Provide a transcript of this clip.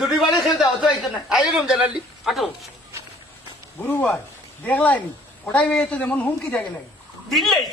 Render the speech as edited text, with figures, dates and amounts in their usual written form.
দুটি বাড়ি কেউ দাওয়াতো আইতো না। আইরে রমজান আলী। আটো। বুরু ভাই, দেখলায় নি? কটাই ভাই তো যেমন হুমকি দিয়া গেলা। দিল্লাই।